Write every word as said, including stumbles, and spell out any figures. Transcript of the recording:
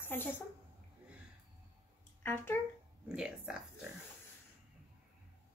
Can I try some? After? Yes, after.